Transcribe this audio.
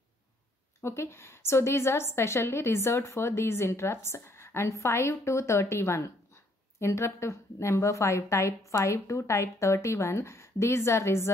Okay, so these are specially reserved for these interrupts. And 5 to 31, interrupt number 5, type 5 to type 31, these are reserved.